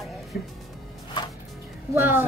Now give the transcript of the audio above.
Well,